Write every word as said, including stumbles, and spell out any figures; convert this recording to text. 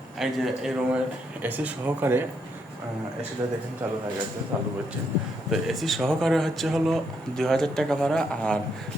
এই যে এই রুমের এসি সহকারে, এসিটা দেখেন চালু হয়ে গেছে, চালু হচ্ছে। তো এসি সহকারে হচ্ছে হলো দুই হাজার টাকা ভাড়া, আর।